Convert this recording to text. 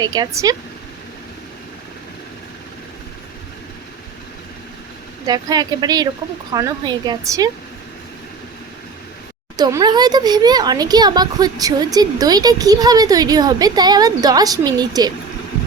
গেছে। দেখো একেবারে এরকম ঘন হয়ে গেছে। তোমরা হয়তো ভেবে অনেকেই অবাক হচ্ছ যে দইটা কিভাবে তৈরি হবে, তাই আবার 10 মিনিটে।